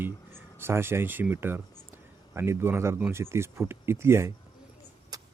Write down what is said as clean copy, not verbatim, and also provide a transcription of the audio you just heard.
680 metre आणि 2230 फूट इतकी आहे.